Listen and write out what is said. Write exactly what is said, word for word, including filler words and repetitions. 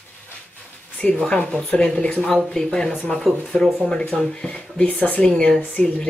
Silverschampot så det inte liksom allt blir på en och samma punkt. För då får man liksom vissa slingor silvriga.